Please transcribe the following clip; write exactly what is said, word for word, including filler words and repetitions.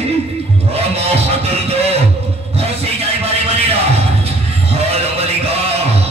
ଆମ ହାତରୁ ତ ଖସି ଯାଇପାରିବନି ନା। ହଲ ମଲ୍ଲିକା।